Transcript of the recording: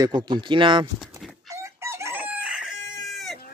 Cochinchina.